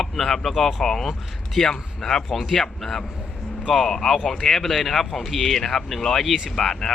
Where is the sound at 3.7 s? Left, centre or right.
Centre.